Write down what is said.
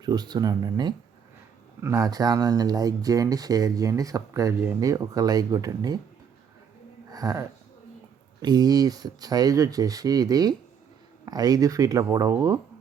చూస్తూనే ఉండండి. నా ఛానల్ని లైక్ చేయండి, షేర్ చేయండి, సబ్స్క్రైబ్ చేయండి, ఒక లైక్ కొట్టండి. ఈ సైజు వచ్చేసి ఇది 5 ఫీట్ల పొడవు.